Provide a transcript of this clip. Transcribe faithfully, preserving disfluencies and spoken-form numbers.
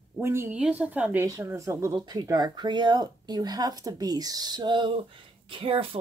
When you use a foundation that's a little too dark for you, you have to be so careful.